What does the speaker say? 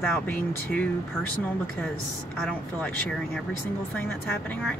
Without being too personal, because I don't feel like sharing every single thing that's happening right